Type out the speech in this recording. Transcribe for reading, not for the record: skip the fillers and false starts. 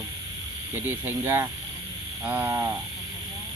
Jadi sehingga.